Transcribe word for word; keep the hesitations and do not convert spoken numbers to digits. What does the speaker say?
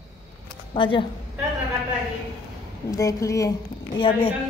आजा। देख लिए या भी।